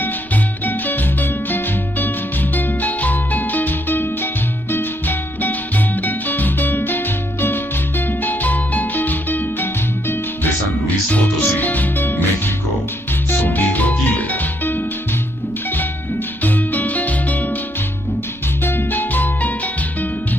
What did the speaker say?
De San Luis Potosí, México, Sonido Killer.